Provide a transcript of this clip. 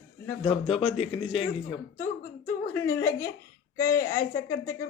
नको. धबधबा देखने जाएंगे क्या? तू तू बोलने लगे, कहीं ऐसा करते.